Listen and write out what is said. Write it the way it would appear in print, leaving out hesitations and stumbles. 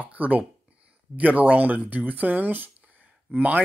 to get around and do things. My